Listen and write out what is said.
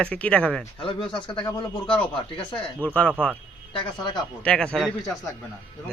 আজকে কি দেখাবেন? হ্যালো ভিউয়ার্স, আজকে দেখাবো হলো বোরকার অফার, ঠিক আছে? বোরকার অফার, টাকা ছাড়া কাপড়, টাকা ছাড়া। ডেলিভারি চার্জ লাগবে না। এবং